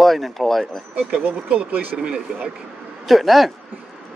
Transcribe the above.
Declining politely. Okay, well, we'll call the police in a minute if you like. Do it now.